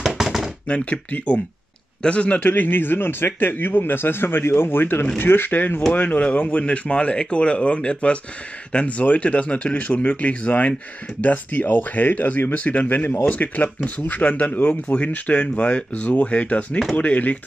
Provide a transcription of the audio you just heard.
Dann kippt die um. Das ist natürlich nicht Sinn und Zweck der Übung. Das heißt, wenn wir die irgendwo hinter eine Tür stellen wollen oder irgendwo in eine schmale Ecke oder irgendetwas, dann sollte das natürlich schon möglich sein, dass die auch hält. Also ihr müsst sie dann, wenn im ausgeklappten Zustand, dann irgendwo hinstellen, weil so hält das nicht. Oder ihr legt